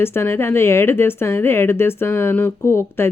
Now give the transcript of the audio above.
ದೇವಸ್ಥಾನ ಇದೆ, ಅಂದರೆ ಎರಡು ದೇವಸ್ಥಾನ ಇದೆ. ಎರಡು ದೇವಸ್ಥಾನಕ್ಕೂ ಹೋಗ್ತಾ.